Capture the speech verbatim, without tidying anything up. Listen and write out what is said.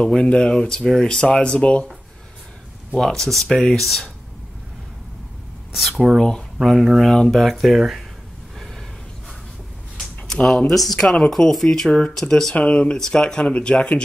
The window, it's very sizable, lots of space. Squirrel running around back there. Um, this is kind of a cool feature to this home. It's got kind of a Jack and